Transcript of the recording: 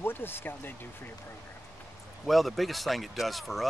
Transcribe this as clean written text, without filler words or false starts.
What does Scout Day do for your program? Well, the biggest thing it does for